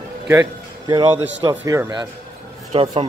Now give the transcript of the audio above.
Get all this stuff here, man. Start from